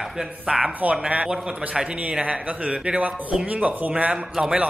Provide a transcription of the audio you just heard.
เพื่อน 3 คนนะฮะว่าทุกคนจะมาใช้ที่นี่นะฮะก็คือเรียกได้ว่าคุ้มยิ่งกว่าคุ้มนะฮะเราไม่รอ